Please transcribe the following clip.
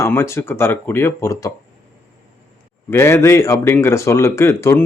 அமைச்சு தரக்கூடிய பொருத்தம். வேதை அப்படிங்கிற சொல்லுக்கு